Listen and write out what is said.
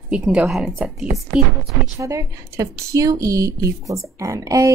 We can go ahead and set these equal to each other to have QE equals MA.